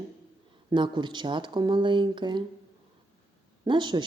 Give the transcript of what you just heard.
На курчатко маленьке. На що?